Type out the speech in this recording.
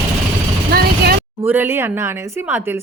మురళి అన్న అనేసి మాకు తెలుసు.